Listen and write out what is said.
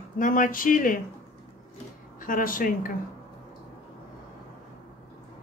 Намочили хорошенько.